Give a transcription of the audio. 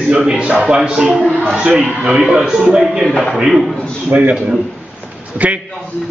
有点小关系啊，所以有一个输配电的回路，输配电回路，OK。